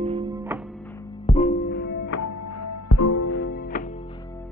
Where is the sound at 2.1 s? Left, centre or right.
Left.